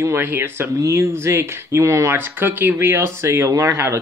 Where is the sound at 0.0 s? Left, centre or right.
Right.